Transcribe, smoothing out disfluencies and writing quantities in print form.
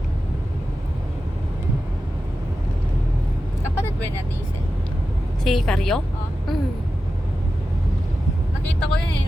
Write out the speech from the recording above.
Kapatid ba ni Ate Isel? Si Karyo? Oh. Mm. Nakita ko yun eh.